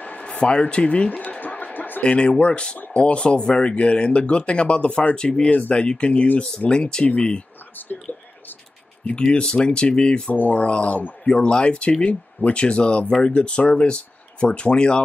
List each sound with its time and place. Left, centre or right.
0.0 s a sound: left
0.4 s speech: left
1.4 s a sound: left
2.0 s speech: left
2.8 s speech: left
9.1 s speech: left
10.3 s speech: left
10.6 s speech: left